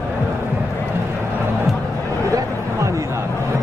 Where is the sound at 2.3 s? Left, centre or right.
Right.